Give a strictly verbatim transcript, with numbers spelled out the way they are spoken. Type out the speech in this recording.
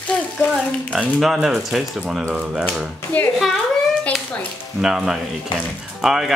They're good. And you know I never tasted one of those ever. Here, You have it? Taste one. No, I'm not gonna eat candy. All right, guys.